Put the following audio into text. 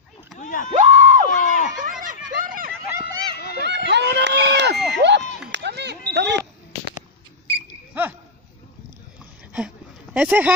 Ese.